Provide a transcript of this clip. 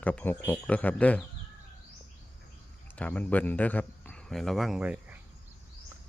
กับ 66เด้อครับเด้อ ถ้ามันเบิ่นเด้อครับให้ระวังไว้